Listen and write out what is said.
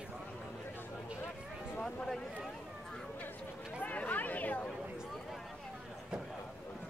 What are you thinking? Very, very.